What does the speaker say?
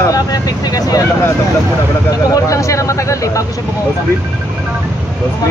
Wala pa yung 50 kasi Lang na, lang muna, walang gagalaw. Nag-hold lang siya ng matagal eh, bago siya bumomba. No split. No split.